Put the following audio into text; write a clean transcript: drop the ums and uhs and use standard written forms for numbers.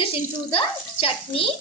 This into the chutney.